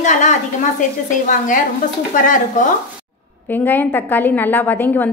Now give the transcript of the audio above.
தேங்காய்லாம் அதிகமாக சேர்த்து செய்வாங்க, ரொம்ப சூப்பராக இருக்கும். வெங்காயம் தக்காளி நல்லா வதங்கி.